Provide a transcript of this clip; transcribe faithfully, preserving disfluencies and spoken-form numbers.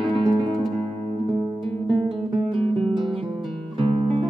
(no speech)